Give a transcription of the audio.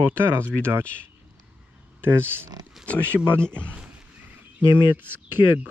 O, teraz widać. To jest coś chyba niemieckiego.